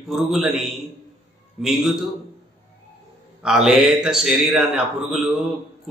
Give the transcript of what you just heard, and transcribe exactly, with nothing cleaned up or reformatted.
పురుగులని మింగుతూ ఆ లేత శరీరాన్ని ఆ పురుగులు.